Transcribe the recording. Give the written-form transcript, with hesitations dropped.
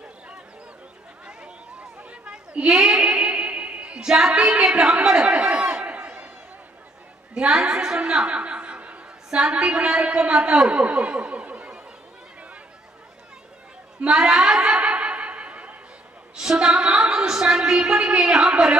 ये जाति के ब्राह्मण, ध्यान से सुनना, शांति बनाए रखो माताओं। महाराज सुदामा गुरु सांदीपन के यहां पर।